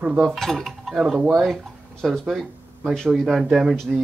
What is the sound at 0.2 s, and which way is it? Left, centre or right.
Dishes, centre.